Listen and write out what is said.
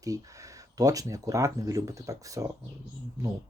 Такий точний, акуратний, ви любите так все, ну,